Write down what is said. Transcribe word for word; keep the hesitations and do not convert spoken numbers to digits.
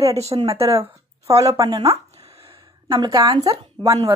Addition மெத்தடை follow பண்ணுனா நம்மளுக்கு ஆன்சர் ஒன் வரும்.